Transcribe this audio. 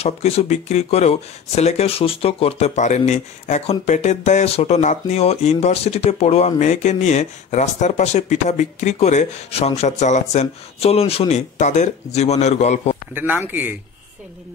সবকিছু বিক্রি করেও ছেলেকে সুস্থ করতে পারেননি। এখন পেটের দায়ে ছোট নাতনি ও ইউনিভার্সিটিতে পড়ুয়া মেয়েকে নিয়ে রাস্তার পাশে পিঠা বিক্রি করে সংসার চালাচ্ছেন। চলুন শুনি তাদের জীবনের গল্প। আন্টির নাম কি?